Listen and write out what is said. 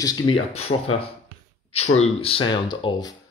Just give me a proper, true sound of